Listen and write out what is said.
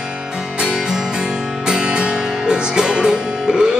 Let's go to